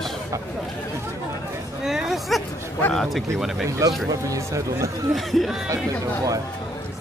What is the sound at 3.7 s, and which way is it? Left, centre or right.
Speech, right.